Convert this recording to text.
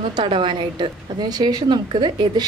ഒന്ന് തടവാനായിട്ട്. അതിനുശേഷം നമുക്കിത് ഏത്